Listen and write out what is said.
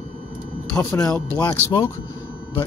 Puffing out black smoke, but